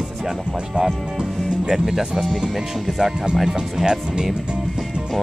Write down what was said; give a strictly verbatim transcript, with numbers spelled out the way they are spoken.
Nächstes Jahr nochmal starten. Werde mir das, was mir die Menschen gesagt haben, einfach zu Herzen nehmen.